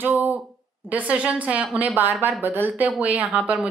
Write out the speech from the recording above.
जो डिसीजंस हैं उन्हें बार बार बदलते हुए यहाँ पर।